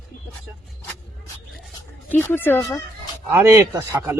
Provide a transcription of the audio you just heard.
কি করছো? কি করছো বাবা? আরে একটা শাখা।